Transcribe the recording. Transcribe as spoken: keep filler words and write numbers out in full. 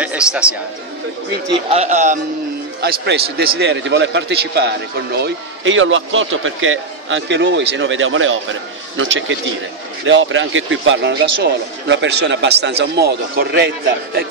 Estasiato. Quindi ha, ha, ha espresso il desiderio di voler partecipare con noi e io l'ho accolto perché anche noi, se noi vediamo le opere, non c'è che dire. Le opere anche qui parlano da solo, una persona abbastanza a modo, corretta.